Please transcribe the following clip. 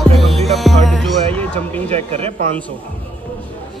अब थर्ड जो है ये जंपिंग जैक कर रहे हैं 500।